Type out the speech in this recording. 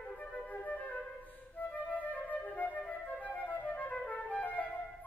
(no speech)